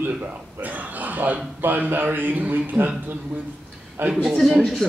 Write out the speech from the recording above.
Live out there by marrying Wincanton with It's an interesting.